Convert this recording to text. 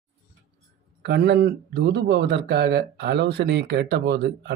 கண்ணன் தூது போவதற்காக ஆலோசனை கேட்டபோது.